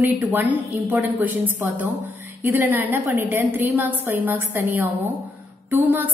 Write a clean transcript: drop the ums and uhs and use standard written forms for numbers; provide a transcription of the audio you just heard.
Unit 1 important questions பார்த்தோம். இதுல நான் என்ன பண்ணிட்டேன், 3 மார்க்ஸ் 5 மார்க்ஸ் தனியாகவும் 2 மார்க்ஸ்.